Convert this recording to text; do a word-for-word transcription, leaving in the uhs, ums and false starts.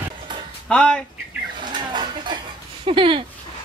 Hi.